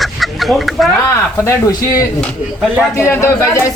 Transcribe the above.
ના, આખો દાડો ડોશી પડતી જાય તો ભાઈ જાય.